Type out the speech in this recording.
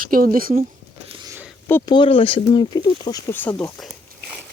Трошки одихну. Попоралася, думаю, піду трошки в садок.